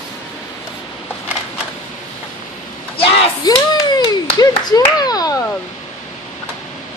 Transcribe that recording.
Yes! Yay! Good job!